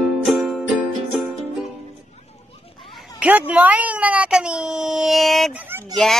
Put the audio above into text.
Good morning, mga kamigs! Yes!